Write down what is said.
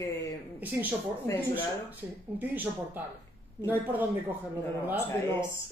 Es insoportable. Censurado. Sí, un tío insoportable. No hay por dónde cogerlo, de verdad. O sea,